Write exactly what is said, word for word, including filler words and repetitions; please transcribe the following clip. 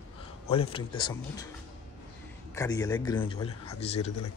Olha a frente dessa moto. Cara, e ela é grande, olha a viseira dela aqui.